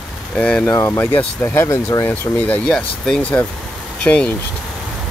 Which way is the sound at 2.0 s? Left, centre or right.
Left.